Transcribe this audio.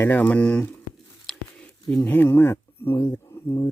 แล้วมัน ดินแห้งมากมือ